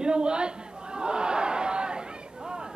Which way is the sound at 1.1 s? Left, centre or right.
Right.